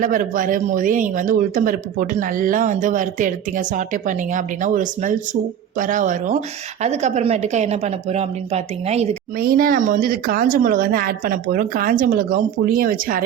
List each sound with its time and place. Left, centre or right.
0.0 s a woman's voice: right
9.4 s a woman's voice: right